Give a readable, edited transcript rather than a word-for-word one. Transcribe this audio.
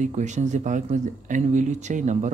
Questions دی، په هغه کې n value چې number.